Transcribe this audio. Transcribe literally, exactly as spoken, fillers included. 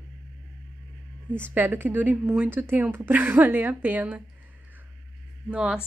Espero que dure muito tempo pra valer a pena. Nossa.